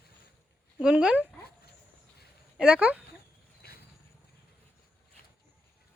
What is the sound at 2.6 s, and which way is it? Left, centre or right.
Speech, centre.